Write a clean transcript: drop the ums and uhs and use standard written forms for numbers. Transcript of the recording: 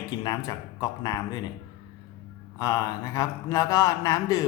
กินน้ำจากก๊อกน้ำด้วยเนี่ย นะครับ แล้วก็น้ำดื่ม